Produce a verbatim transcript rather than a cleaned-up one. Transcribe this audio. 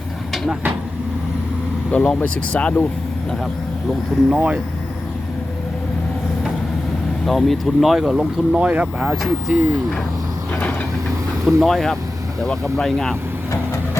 นะ ก็ลองไปศึกษาดูนะครับ ลงทุนน้อย เรามีทุนน้อยก็ลงทุนน้อยครับ หาอาชีพที่ ทุนน้อยครับ แต่ว่ากำไรงาม